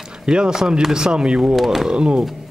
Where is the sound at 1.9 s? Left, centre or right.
Centre.